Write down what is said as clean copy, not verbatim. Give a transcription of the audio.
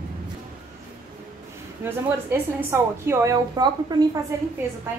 Meus amores, esse lençol aqui, ó, é o próprio pra mim fazer a limpeza, tá?